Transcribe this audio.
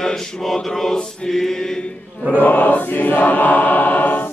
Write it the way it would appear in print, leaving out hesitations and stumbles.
Modrosti. Prosi za нас.